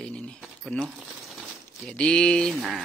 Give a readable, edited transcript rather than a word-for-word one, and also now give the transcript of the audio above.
Ini nih penuh. Jadi, nah.